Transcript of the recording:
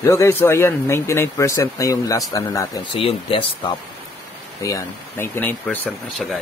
Hello guys, so ayan, 99% na yung last ano natin. So yung desktop, ayan, 99% na siya guys.